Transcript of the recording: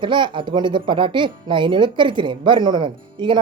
ಹತ್ಕೊಂಡಿದ್ದ ಪಟಾಟಿ ನಾ ಏನು ಹೇಳಿ ಕರಿತೀನಿ, ಬರ್ರಿ ನೋಡೋಣ. ಈಗ.